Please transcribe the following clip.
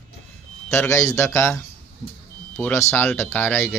तर गाईज, दखा पुरा साल्ट काराय.